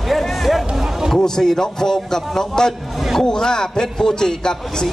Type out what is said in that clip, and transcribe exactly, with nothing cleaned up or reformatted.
คู่สี่น้องโฟมกับน้องเติ้ลคู่ห้าเพชรฟูจิกับสี